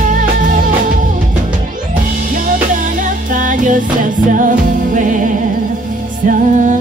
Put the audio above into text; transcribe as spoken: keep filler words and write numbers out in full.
You're gonna find yourself somewhere, somewhere.